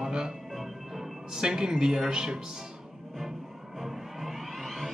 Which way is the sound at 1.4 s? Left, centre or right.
Right.